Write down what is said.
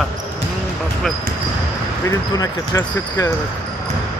Baš lepo. Vidim tu neke čestitke.